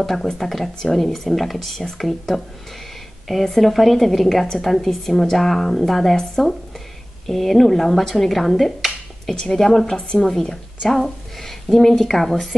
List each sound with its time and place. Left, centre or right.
0.0 s a woman's voice: centre